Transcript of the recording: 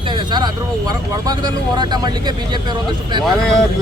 Sir, ಅದ್ರ ಒಳಭಾಗದಲ್ಲೂ ಹೋರಾಟ ಮಾಡಲಿಕ್ಕೆ ಬಿಜೆಪಿ ಅವರು ಒಂದಷ್ಟು ಪ್ಲಾನ್.